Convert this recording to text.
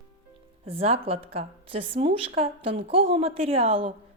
Закладка – це смужка тонкого матеріалу.